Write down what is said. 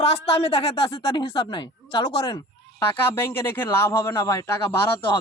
রাস্তা আমি দেখাতে আসি তার হিসাব নাই। চালু করেন, টাকা ব্যাংকে রেখে লাভ হবে না ভাই, টাকা বাড়াতে হবে।